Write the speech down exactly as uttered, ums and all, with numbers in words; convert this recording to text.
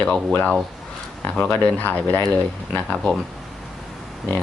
กับหูเรา นะเราก็เดินถ่ายไปได้เลยนะครับผม